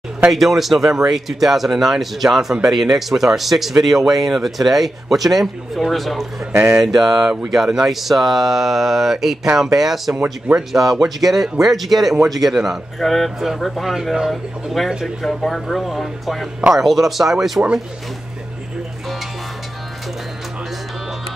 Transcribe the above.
How you doing? It's November 8th, 2009. This is John from Betty and Nick's with our sixth video weigh-in of the today. What's your name? Phil Rizzo. And we got a nice 8-pound bass. And where'd you get it? Where'd you get it? And what'd you get it on? I got it right behind Atlantic Bar and Grill on Clam. All right, hold it up sideways for me.